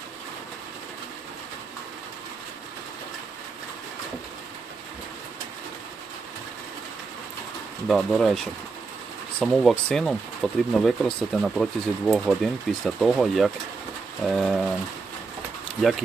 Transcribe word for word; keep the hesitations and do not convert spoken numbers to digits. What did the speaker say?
Да, до речі, саму вакцину потрібно використати на протязі двох годин після того, як, е, як.